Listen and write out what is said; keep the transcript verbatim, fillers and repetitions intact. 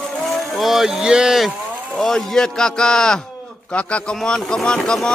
Oh yeah, oh yeah, Kaka, Kaka, come on, come on, come on.